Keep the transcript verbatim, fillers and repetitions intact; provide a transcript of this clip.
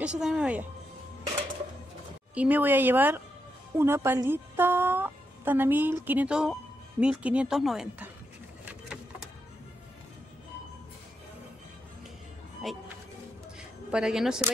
Eso también me voy a llevar. Y me voy a llevar una palita, están a mil quinientos, mil quinientos noventa. Ahí. Para que no se vaya.